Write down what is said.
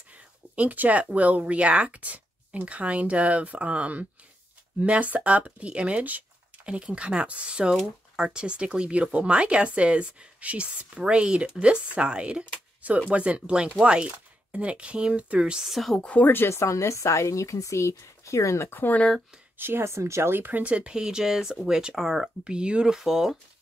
Inkjet will react and kind of mess up the image, and it can come out so artistically beautiful. My guess is she sprayed this side so it wasn't blank white, and then it came through so gorgeous on this side. And you can see here in the corner, she has some jelly printed pages, which are beautiful.